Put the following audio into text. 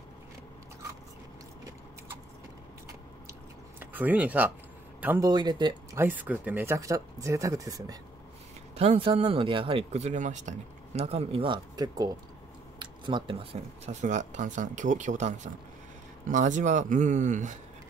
冬にさ、田んぼを入れてアイス食うってめちゃくちゃ贅沢ですよね。炭酸なのでやはり崩れましたね。中身は結構詰まってません。さすが炭酸、強炭酸。まあ味は、。